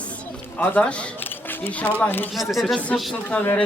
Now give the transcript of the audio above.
Adaş, İnşallah hizmette de sırt sırta.